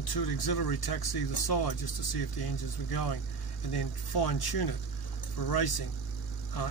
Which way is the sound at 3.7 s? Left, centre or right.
Left.